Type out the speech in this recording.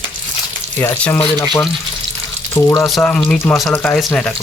याच्यामध्ये आपण थोडासा मीठ मसाला काहीच नाही टाकला.